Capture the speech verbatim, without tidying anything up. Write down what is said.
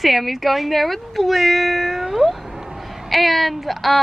Sammy's going there with Blue. And um,